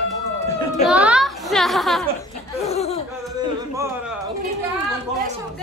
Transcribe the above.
Nossa! Vai embora! Obrigado, deixa.